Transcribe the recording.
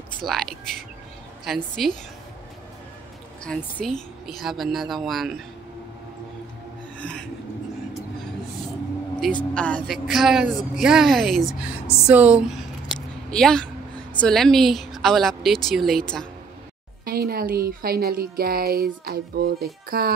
Looks like, can see, we have another one. These are the cars, guys. So yeah, so I will update you later. Finally, guys, I bought the car.